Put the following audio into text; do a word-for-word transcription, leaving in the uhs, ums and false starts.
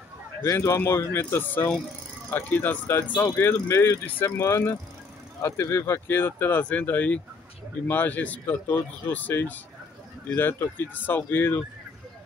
Vendo a movimentação aqui na cidade de Salgueiro, meio de semana, a T V Vaqueira trazendo aí imagens para todos vocês, direto aqui de Salgueiro.